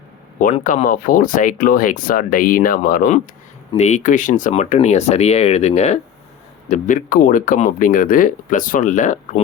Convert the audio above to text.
1,4 சைக்ளோஹெக்ஸா டையினாக மாறும். இந்த ஈக்குவேஷன்ஸை மட்டும் நீங்கள் சரியாக எழுதுங்க. இந்த பிர்க்கு ஒடுக்கம் அப்படிங்கிறது +1ல்.